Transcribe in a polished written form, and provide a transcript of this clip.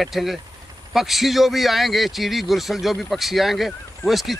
बैठेंगे। पक्षी जो भी आएंगे, चीड़ी गुरसल जो भी पक्षी आएंगे, वो इसकी।